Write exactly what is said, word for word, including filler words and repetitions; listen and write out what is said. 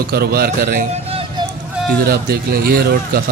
कारोबार कर रहे हैं। इधर आप देख लें, ये रोड का।